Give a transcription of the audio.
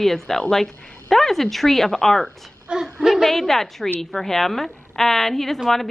Is though. Like, that is a tree of art. We made that tree for him, and he doesn't want to